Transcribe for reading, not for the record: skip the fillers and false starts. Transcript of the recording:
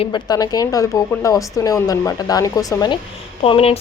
But తనకేంటో అది పోకుండా వస్తూనే ఉందన్నమాట. దానికోసమని పర్మనెంట్.